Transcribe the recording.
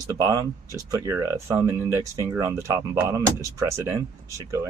The bottom, just put your thumb and index finger on the top and bottom and just press it in. It should go in.